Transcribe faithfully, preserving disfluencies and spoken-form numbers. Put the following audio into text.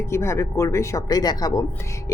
কিভাবে করবে সবটাই দেখাবো।